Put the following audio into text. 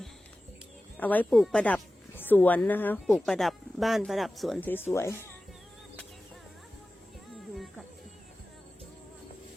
เอาไว้ปลูกประดับสวนนะคะ ปลูกประดับบ้านประดับสวนสวยๆ ยุงกัด